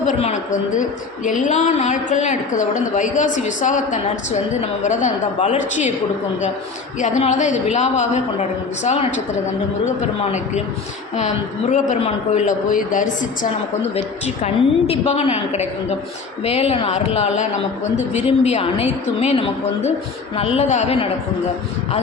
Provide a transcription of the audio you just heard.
முருகப்பெருமானுக்கு வந்து எல்லா நாட்களும் எடுக்கிறத விட இந்த வைகாசி விசாகத்தை நினச்சி வந்து நம்ம விரதம் இருந்தால் வளர்ச்சியை கொடுக்குங்க. அதனால தான் இது விழாவாகவே கொண்டாடுங்க. விசாக நட்சத்திரத்தன்று முருகப்பெருமான் கோயிலில் போய் தரிசித்தா நமக்கு வந்து வெற்றி கண்டிப்பாக கிடைக்குங்க. வேலன் அருளால் நமக்கு வந்து விரும்பிய அனைத்துமே நமக்கு வந்து நல்லதாகவே நடக்குங்க.